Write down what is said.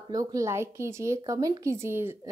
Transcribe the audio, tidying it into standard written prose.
आप लोग लाइक कीजिए, कमेंट कीजिए।